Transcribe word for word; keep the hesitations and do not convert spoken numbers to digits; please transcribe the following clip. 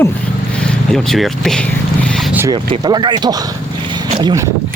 Ayun, swerte. Swerte talaga ito. Ayun.